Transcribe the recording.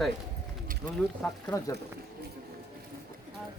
నువ్వు చూడు, చక్కన వచ్చేస్తావు.